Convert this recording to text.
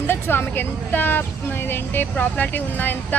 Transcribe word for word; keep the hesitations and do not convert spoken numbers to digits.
ఉండొచ్చు. ఆమెకి ఎంత ఇదేంటి పాపులారిటీ ఉన్నా, ఎంత.